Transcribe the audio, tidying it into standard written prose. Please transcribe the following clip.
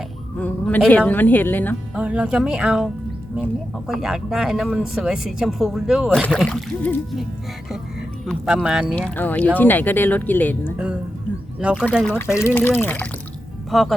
อืมมันเห็น ไอ้เรา มันเห็นเลยเนาะ เออเราจะไม่เอาแม่ไม่เอาก็อยากได้นะมันสวยสีชมพูด้วย ประมาณเนี้ย อ๋ออยู่ที่ไหนก็ได้ลดกิเลสนะ เออ เราก็ได้ลดไปเรื่อยๆอ่ะพ่อก็